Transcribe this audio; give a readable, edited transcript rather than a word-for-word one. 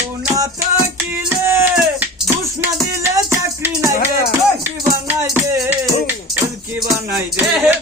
না থাকিলে ঘুষ না দিলে চাকরি নাই রে, কলকি বানাই দে, কলকি বানাই দে।